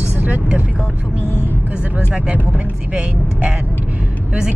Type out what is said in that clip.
Just a bit difficult for me because it was like that women's event and there was a